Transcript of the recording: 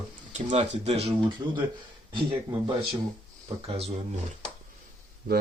Кімнаті, де живуть люди, і, як ми бачимо, показує 0. Да.